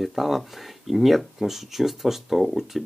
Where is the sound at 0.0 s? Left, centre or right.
Centre.